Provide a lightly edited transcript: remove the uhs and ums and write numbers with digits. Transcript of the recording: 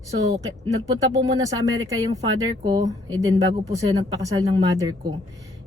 So, nagpunta po muna sa Amerika yung father ko, and then bago po sila nagpakasal ng mother ko.